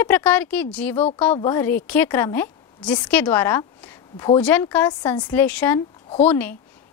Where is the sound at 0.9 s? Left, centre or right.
Left.